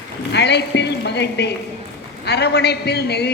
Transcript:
அழைப்பில் மகிழ்ந்தேன், அரவணைப்பில்.